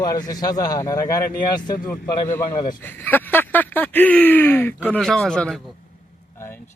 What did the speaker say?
আর হচ্ছে শাহজাহান, এরা গাড়ি নিয়ে আসছে, দুধ পাঠাবে বাংলাদেশে। কোনো সমস্যা নাই।